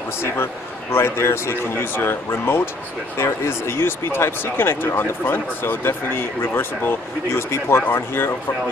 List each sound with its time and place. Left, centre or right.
0.9 s speech: left